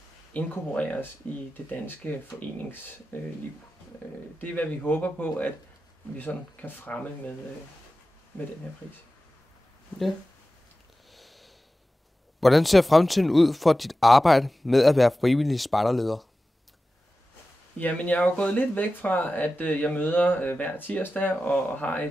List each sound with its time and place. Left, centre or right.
0.3 s speech: left
4.4 s speech: left
11.1 s sniff: centre
12.4 s speech: centre
17.7 s speech: left